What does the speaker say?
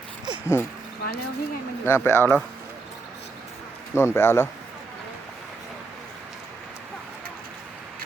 มาเร็วนี่ไงมันอยู่ นะไปเอาแล้ว นู่นไปเอาแล้ว